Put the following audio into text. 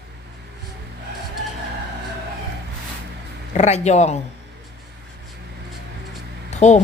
ระยอง โทร